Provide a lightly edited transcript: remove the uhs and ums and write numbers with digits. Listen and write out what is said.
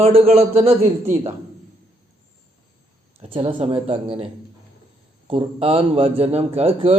ആടുകളെ തന്നെ തിരുത്തിയതാ. ചില സമയത്ത് അങ്ങനെ ഖുർആൻ വചനം.